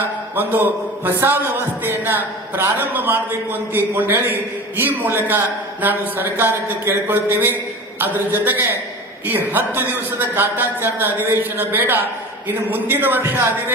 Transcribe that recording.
ಒಂದು ಹೊಸ ವ್ಯವಸ್ಥೆಯನ್ನ ಪ್ರಾರಂಭ ಮಾಡಬೇಕು ಅಂತ ಹೇಳಿ ಈ ಮೂಲಕ ನಾನು ಸರ್ಕಾರಕ್ಕೆ ಕೇಳ್ಕೊಳ್ತೇವೆ. ಅದರ ಜೊತೆಗೆ ಈ 10 ದಿವಸದ ಕಾಟಾಚಾರದ ಅಧಿವೇಶನ ಬೇಡ, ಇನ್ನು ಮುಂದಿನ ವರ್ಷ ಅಧಿವೇಶನ.